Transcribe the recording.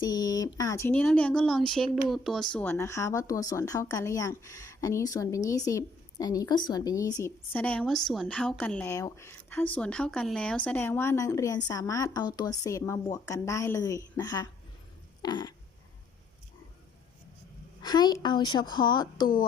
20ทีนี้นักเรียนก็ลองเช็คดูตัวส่วนนะคะ ว่าตัวส่วนเท่ากันหรือยัง อันนี้ส่วนเป็น 20 อันนี้ก็ส่วนเป็น 20 แสดงว่าส่วนเท่ากันแล้ว ถ้าส่วนเท่ากันแล้ว แสดงว่านักเรียนสามารถเอาตัวเศษมาบวกกันได้เลยนะคะ ให้เอาเฉพาะตัว